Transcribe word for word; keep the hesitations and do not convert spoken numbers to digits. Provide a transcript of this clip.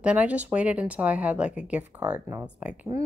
Then I just waited until I had like a gift card and I was like, mm.